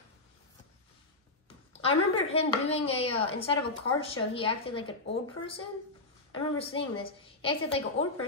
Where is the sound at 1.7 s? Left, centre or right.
Centre.